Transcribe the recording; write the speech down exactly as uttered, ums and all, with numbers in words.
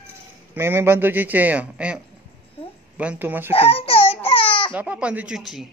Meme bantu Cece ya. Ayo. Bantu masukin. Gak apa-apa, nanti cuci.